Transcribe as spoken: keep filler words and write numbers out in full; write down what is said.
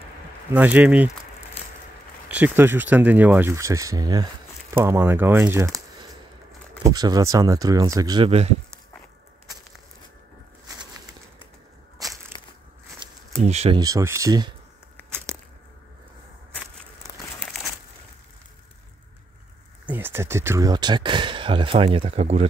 Na ziemi. Czy ktoś już tędy nie łaził wcześniej, nie? Połamane gałęzie, poprzewracane trujące grzyby. Insze inszości. Niestety trójoczek, ale fajnie taka góreczka.